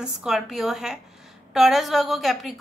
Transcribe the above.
Scorpio है, taurus, वर्गो, Capricorn.